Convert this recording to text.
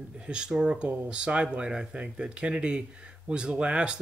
Historical sidelight, I think, that Kennedy was the last